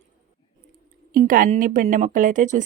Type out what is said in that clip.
ఇంకా అన్ని బెండ మొక్కలు అయితే చూసి.